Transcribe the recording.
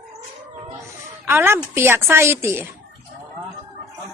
เอาลำเปียกใส่ติ